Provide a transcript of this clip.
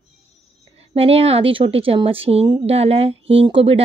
मैंने यहाँ आधी छोटी चम्मच हींग डाला है। हींग को भी